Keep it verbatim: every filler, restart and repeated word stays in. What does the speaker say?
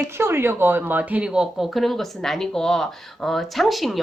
키우려고 뭐 데리고 오고 그런 것은 아니고 어, 장식용.